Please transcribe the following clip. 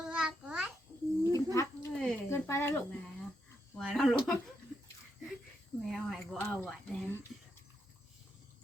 กินผักเกินไปแล้วลูก ว่าแล้วลูก แมวหายบ่เอาหวานแดง